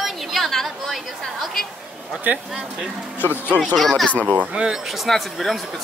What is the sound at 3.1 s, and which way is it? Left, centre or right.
Speech, left.